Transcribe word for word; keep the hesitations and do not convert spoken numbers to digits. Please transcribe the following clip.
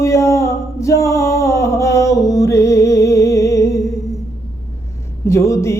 যাও রে, যদি।